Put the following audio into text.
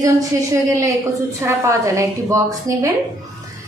Season শেষ হয়ে গেলে কচুর ছড়া পাওয়া যায় না। একটি বক্স নেবেন।